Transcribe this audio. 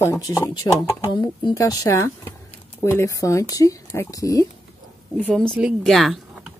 Gente, ó, vamos encaixar o elefante aqui e vamos ligar.